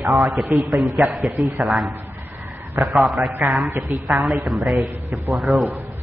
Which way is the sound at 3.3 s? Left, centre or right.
Right.